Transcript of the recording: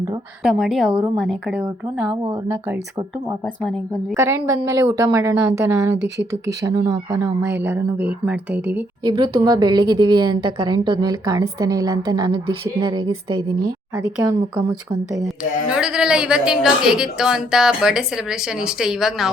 ಊಟ ಮಾಡಿ ಅವರು ಮನೆ ಕಡೆ ಹೊರಟ್ರು. ನಾವು ಅವ್ರನ್ನ ಕಳ್ಸಿಕೊಟ್ಟು ವಾಪಸ್ ಮನೆಗೆ ಬಂದ್ವಿ. ಕರೆಂಟ್ ಬಂದ್ಮೇಲೆ ಊಟ ಮಾಡೋಣ ಅಂತ ನಾನು, ದೀಕ್ಷಿತು, ಕಿಶನು, ನಮ್ಮ ಅಪ್ಪ, ನಮ್ಮ ಅಮ್ಮ ಎಲ್ಲರೂ ವೇಟ್ ಮಾಡ್ತಾ ಇದೀವಿ. ಇಬ್ರು ತುಂಬಾ ಬೆಳ್ಳಗಿದೀವಿ ಅಂತ ಕರೆಂಟ್ ಹೋದ್ಮೇಲೆ ಕಾಣಿಸ್ತಾನೆ ಇಲ್ಲ ಅಂತ ನಾನು ದೀಕ್ಷಿತ್ನ ರೇಗಿಸ್ತಾ ಇದ್ದೀನಿ. ಅದಕ್ಕೆ ಅವ್ನ ಮುಖ ಮುಚ್ಕೊಂತ ಇದ್ದಾನೆ. ನೋಡಿದ್ರಲ್ಲ ಇವತ್ತಿನ ಬ್ಲಾಗ್ ಹೇಗಿತ್ತು ಅಂತ. ಬರ್ಡೇ ಸೆಲೆಬ್ರೇಷನ್ ಇಷ್ಟೇ. ಇವಾಗ ನಾವು.